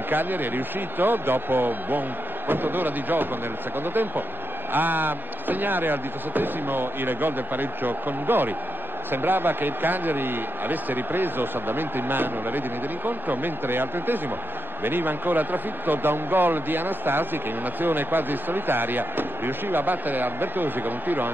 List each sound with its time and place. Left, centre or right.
0.1 s a man's voice: right